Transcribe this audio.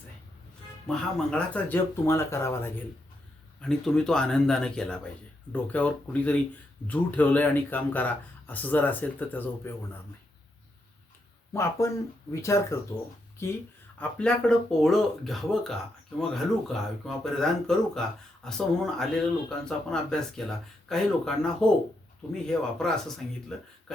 मग हा मंगळाचा जप तुम्हाला करावा लागेल आणि तुम्ही तो आनंदानं केला पाहिजे. डोक्यावर कुणीतरी जू ठेवलं आहे आणि काम करा असं जर असेल तर त्याचा उपयोग होणार नाही. मग आपण विचार करतो की आपल्याकडं पोवळं घ्यावं का किंवा घालू का किंवा परिधान करू का असं म्हणून आलेल्या लोकांचा आपण अभ्यास केला. काही लोकांना हो तुम्ही हे वापरा असं सांगितलं.